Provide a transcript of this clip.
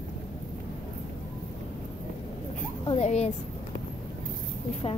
Oh, there he is. We found.